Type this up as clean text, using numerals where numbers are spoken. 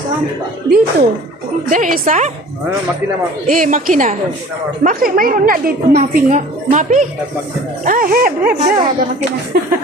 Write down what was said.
Dito. There is a? Makina, ma'am. Eh, makina. Mayroon nga dito. Mapi nga. Mapi? Ah, have daw. Ada makina.